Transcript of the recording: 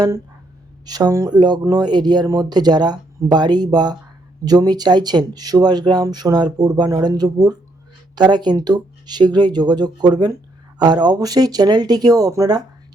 সংলগ্ন এরিয়ার মধ্যে যারা বাড়ি বা জমি চাইছেন সুভাষগ্রাম, সোনারপুর বা নরেন্দ্রপুর, তারা কিন্তু শীঘ্রই যোগাযোগ করবেন। আর অবশ্যই চ্যানেলটিকেও আপনারা